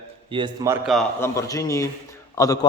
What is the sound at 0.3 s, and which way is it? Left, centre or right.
Speech, centre.